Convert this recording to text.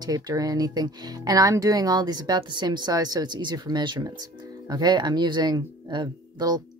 Taped or anything. And I'm doing all these about the same size so it's easier for measurements. Okay, I'm using a little